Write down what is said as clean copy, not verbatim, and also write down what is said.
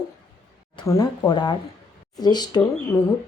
প্রার্থনা করার শ্রেষ্ঠ মুহূর্ত।